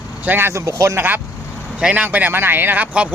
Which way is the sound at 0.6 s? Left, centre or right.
Right.